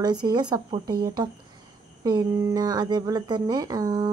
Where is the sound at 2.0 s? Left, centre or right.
Centre.